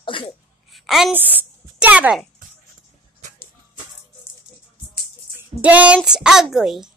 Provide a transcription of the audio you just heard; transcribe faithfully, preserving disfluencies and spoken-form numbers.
And stabber. Dance ugly.